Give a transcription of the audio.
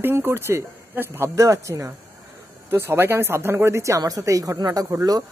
করছে, জাস্ট ভাবতে পারছি না। তো সবাইকে আমি সাবধান করে দিচ্ছি, আমার সাথে এই ঘটনাটা ঘটলো।